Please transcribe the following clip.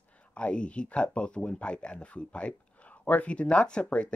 i.e., he cut both the windpipe and the food pipe, or if he did not separate the